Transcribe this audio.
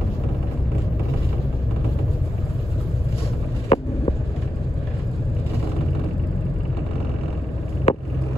(no speech)